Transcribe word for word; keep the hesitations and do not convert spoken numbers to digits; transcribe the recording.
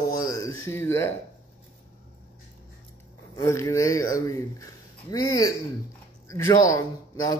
Want to see that. Like, I mean, me and John, not.